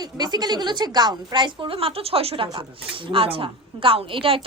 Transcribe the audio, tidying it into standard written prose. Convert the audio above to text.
Basically এগুলো হচ্ছে gown, price পড়বে মাত্র 600 টাকা। আচ্ছা, গাউন এটা একটা।